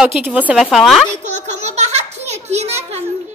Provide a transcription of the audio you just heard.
O que que você vai falar? Tem que colocar uma barraquinha aqui, né? Pra...